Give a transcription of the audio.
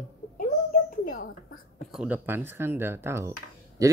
Emang dia punya otak? Kok udah panas kan udah tahu. Jadi.